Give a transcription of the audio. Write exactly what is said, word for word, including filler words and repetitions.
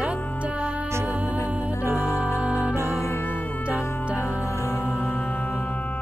Da da da da da.